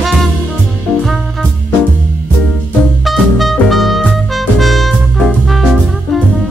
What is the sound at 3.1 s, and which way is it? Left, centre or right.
Music, centre.